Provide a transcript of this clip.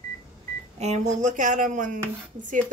And we'll look at them and see if